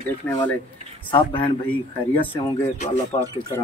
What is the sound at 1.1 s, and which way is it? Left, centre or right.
Speech, left.